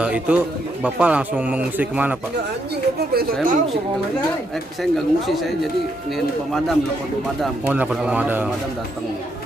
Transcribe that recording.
Itu Bapak langsung mengungsi kemana, Pak? Saya mengungsi ke Gang 3. Saya nggak mengungsi, saya jadi nin pemadam, nelfon pemadam. Oh, nelfon pemadam. Pemadam datang.